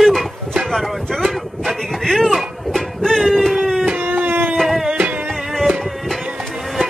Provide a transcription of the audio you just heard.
Chagarro, chagarro, adigiriyo.